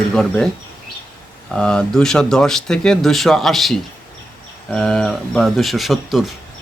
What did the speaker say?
গর্ভে 210 থেকে 280 বা 270।